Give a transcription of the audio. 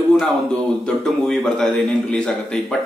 ತೆಲುಗುನ ಒಂದು ದೊಡ್ಡ ಮೂವಿ ಬರ್ತಾ ಇದೆ, ಇನ್ನೇನು ರಿಲೀಸ್ ಆಗುತ್ತೆ. ಬಟ್.